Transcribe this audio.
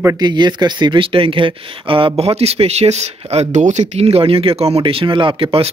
पड़ती है। ये इसका सीवरेज टैंक है, बहुत ही स्पेशियस, 2 से 3 गाड़ियों की अकोमोडेशन वाला आपके पास।